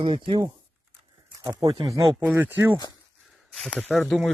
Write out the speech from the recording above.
Летів, а потім знов полетів. А тепер думаю,